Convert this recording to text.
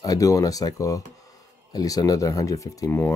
I do want to cycle at least another 150 more.